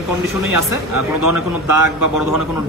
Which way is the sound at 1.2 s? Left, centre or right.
Right.